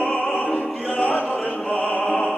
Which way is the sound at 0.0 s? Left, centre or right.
Left.